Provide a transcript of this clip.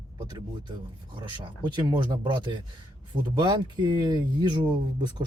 Потребуєте в грошах. Потім можна брати food bank и, їжу безкоштовно.